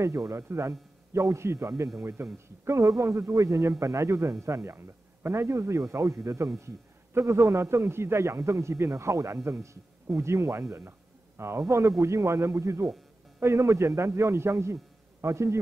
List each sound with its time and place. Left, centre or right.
0.0 s a man's voice: right